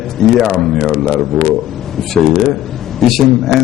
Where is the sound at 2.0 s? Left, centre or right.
Centre.